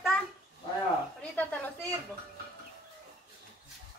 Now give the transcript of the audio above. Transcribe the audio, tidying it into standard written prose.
Está. Vaya. Ahorita te lo sirvo.